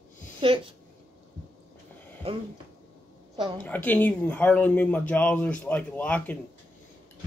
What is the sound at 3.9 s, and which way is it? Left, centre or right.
Speech, centre.